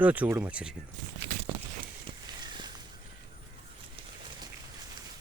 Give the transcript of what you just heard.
ചുവടും വച്ചിരിക്കുന്നു.